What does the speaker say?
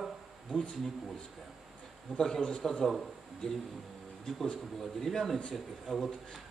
Буйца Никольская. Ну, как я уже сказал, в Никольском была деревянная церковь, а вот